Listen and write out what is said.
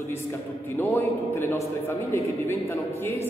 Custodisca tutti noi, tutte le nostre famiglie che diventano chiese.